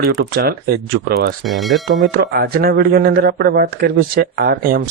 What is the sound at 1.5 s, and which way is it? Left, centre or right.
Speech, centre.